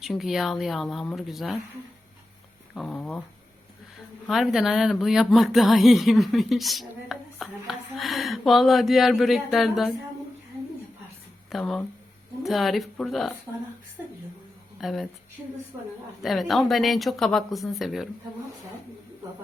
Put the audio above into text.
Çünkü yağlı yağlı hamur güzel. Oo. Harbiden anneanne bunu yapmak daha iyiymiş. Ben sana Vallahi diğer böreklerden. Sen bunu kendin yaparsın. Tamam. Tarif burada. Ispanaklısı da güzel oluyor. Evet. Şimdi ıspanak artık. Evet ama ben en çok kabaklısını seviyorum. Tamam sen.